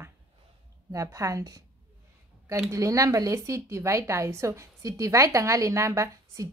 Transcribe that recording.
Ngaphandle. Kanti le number le siyidividayo, so sidivide ngale number.